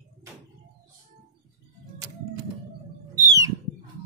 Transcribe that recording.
(no speech)